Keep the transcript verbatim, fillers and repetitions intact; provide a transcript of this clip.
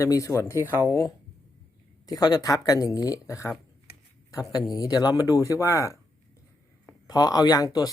จะมีส่วนที่เขา ที่เขาจะทับกันอย่างนี้นะครับ ทับกันอย่างนี้ เดี๋ยวเรามาดูที่ว่า พอเอายางตัว